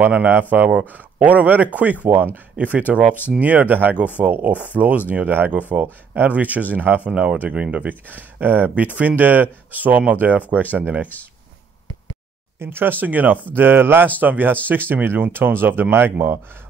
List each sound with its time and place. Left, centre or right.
0.0 s speech: right
7.1 s speech: centre
12.5 s speech: right